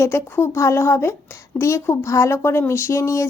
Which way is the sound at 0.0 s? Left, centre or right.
Left.